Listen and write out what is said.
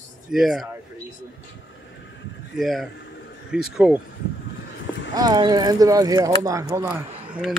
Yeah. Tired pretty easily. Yeah. He's cool. All right, I'm going to end it on here. Hold on, hold on. I'm gonna